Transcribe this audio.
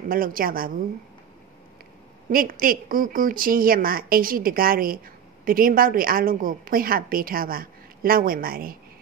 မလုပ်ကြပါဘူး။နှစ်သစ်ကူးကူးခြင်းရက်မှာအိမ်ရှိတံခါးတွေပြတင်းပေါက်တွေအားလုံးကိုဖွင့်ဟပေးထားပါ။လောက်ဝင်ပါတယ်။